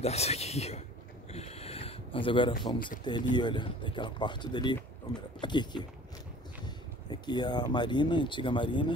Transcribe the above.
Pedaço aqui, ó. Nós agora vamos até ali, olha, até aquela parte dali. Aqui. Aqui é a marina, antiga marina.